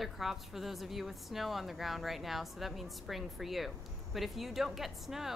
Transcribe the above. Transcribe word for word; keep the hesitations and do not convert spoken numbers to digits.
Crops for those of you with snow on the ground right now, so that means spring for you. But if you don't get snow,